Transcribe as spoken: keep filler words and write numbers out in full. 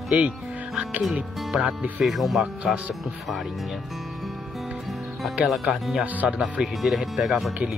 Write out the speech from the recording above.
Ei, aquele prato de feijão macaça com farinha, aquela carninha assada na frigideira, a gente pegava aquele